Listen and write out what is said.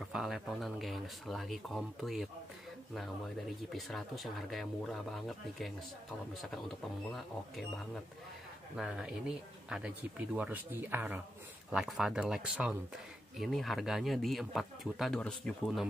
Valetonan gengs, lagi komplit. Nah, mulai dari GP100 yang harganya murah banget nih gengs. Kalau misalkan untuk pemula oke banget. Nah, ini ada GP200 GR Like Father Like Son. Ini harganya di 4.276.000.